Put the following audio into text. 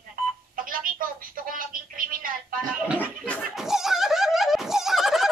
Paglaki ko, gusto kong maging kriminal para.